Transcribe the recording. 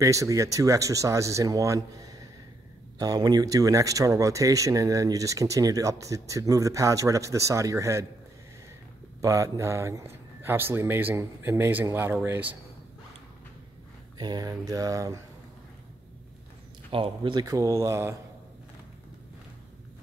Basically get two exercises in one. When you do an external rotation, and then you just continue to move the pads right up to the side of your head. But absolutely amazing, amazing lateral raise. And oh, really cool.